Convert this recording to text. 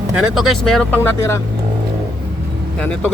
Yan ito guys, meron pang natira. Yan ito.